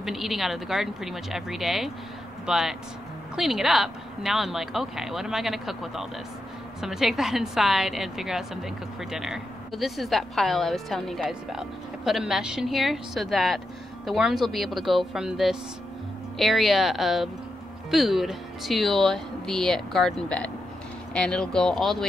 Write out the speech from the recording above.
I've been eating out of the garden pretty much every day, but cleaning it up, now I'm like, okay, what am I gonna cook with all this? So I'm gonna take that inside and figure out something to cook for dinner. So this is that pile I was telling you guys about. I put a mesh in here so that the worms will be able to go from this area of food to the garden bed, and it'll go all the way.